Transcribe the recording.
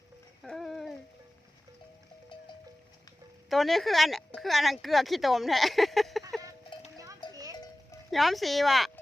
เอ้ย ตัวนี้คืออันนั้นเกลือขี้ตมแท้ ย้อมสีวะ